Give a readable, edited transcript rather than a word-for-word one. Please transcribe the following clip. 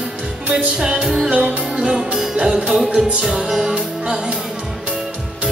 เมื่อฉันล้มลงแล้วเขาก็จากไป